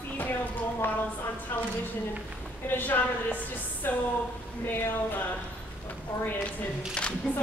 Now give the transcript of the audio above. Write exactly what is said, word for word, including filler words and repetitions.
Female role models on television and in a genre that is just so male uh, oriented. So.